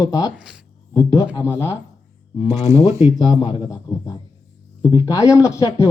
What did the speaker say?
दाखवतात, बुद्ध आम्हाला मानवतेचा मार्ग दाखवतात. तुम्ही कायम लक्षात ठेवा.